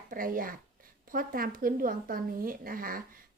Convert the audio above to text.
ประหยัด เพราะตามพื้นดวงตอนนี้นะคะ